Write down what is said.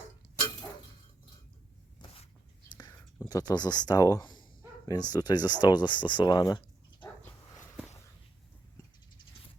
No to to zostało, więc tutaj zostało zastosowane.